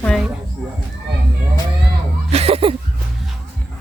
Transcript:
ไม่